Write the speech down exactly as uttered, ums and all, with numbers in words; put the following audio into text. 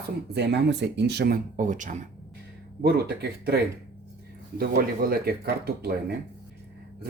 Займемося іншими овочами. Беру таких три доволі великих картоплини.